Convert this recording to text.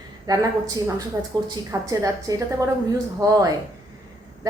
রান্না করছি, মাংস কাজ করছি, খাচ্ছে দাচ্ছে, এটাতে বরং ভিউজ হয়।